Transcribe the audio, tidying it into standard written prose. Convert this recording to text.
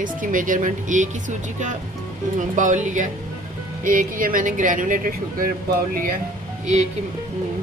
इसकी मेजरमेंट एक ही सूजी का बाउल लिया है, एक ही ये मैंने granulated sugar bowl लिया है, एक ही।